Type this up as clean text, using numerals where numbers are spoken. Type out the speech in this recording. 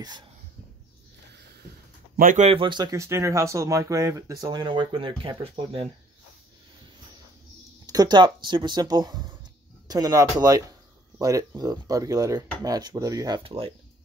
Microwave works like your standard household microwave. It's only going to work when their camper's plugged in. Cooktop, super simple. Turn the knob to light. Light it with a barbecue lighter, match, whatever you have to light.